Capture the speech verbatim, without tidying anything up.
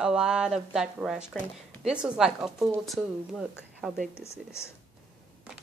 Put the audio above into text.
A lot of diaper rash cream. This was like a full tube. Look how big this is.